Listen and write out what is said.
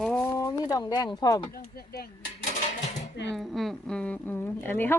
โอ้ มีดองแดงพร้อม ดองแดง อันนี้เฮา